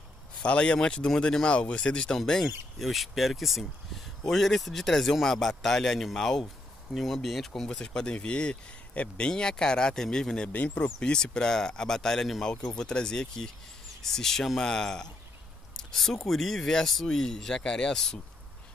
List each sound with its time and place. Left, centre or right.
0.4 s speech: centre
10.5 s speech: left
15.7 s a sound: centre
16.3 s speech: centre